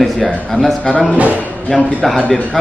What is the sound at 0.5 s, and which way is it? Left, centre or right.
Speech, left.